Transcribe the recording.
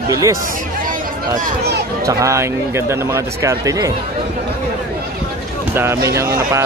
Bilis. At saka ang ganda ng mga diskarte niya eh. Ang dami niyang.